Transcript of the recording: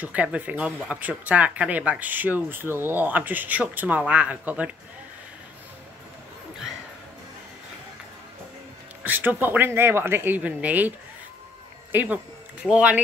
Chuck everything on what I've chucked out, carrier bags, shoes, the lot. I've just chucked them all out of the cupboard. Stuff what were in there what I didn't even need. Even floor I